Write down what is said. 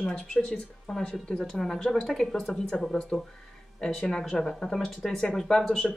Trzymać przycisk, ona się tutaj zaczyna nagrzewać, tak jak prostownica po prostu się nagrzewać. Natomiast czy to jest jakoś bardzo szybko?